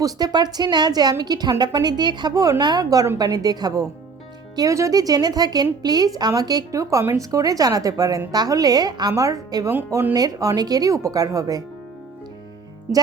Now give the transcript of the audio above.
বুঝতে পারছি না যে আমি কি ঠান্ডা পানি দিয়ে খাবো না গরম পানি দিয়ে খাবো। কেউ যদি জেনে থাকেন প্লিজ আমাকে একটু কমেন্টস করে জানাতে পারেন, তাহলে আমার এবং অন্যের অনেকেরই উপকার হবে।